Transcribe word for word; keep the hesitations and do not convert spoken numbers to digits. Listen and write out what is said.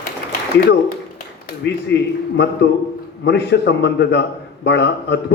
ಇದು V C ಮತ್ತು ಮನುಷ್ಯ ಸಂಬಂಧದ ಬಹಳ ಅದ್ಭುತ.